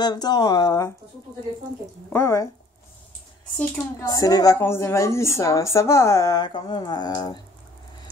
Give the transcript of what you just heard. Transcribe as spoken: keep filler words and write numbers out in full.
Même temps, euh, Attention ton téléphone, Cathy. Ouais, ouais. C'est les vacances de Maëlys, euh, ça va euh, quand même. euh.